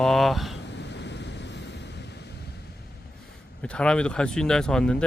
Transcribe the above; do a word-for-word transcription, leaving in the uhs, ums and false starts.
아, 다람이도 갈 수 있나 해서 왔는데.